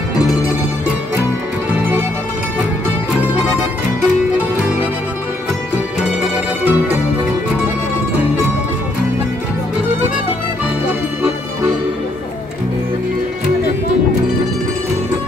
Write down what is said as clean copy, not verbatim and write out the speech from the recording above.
(no speech)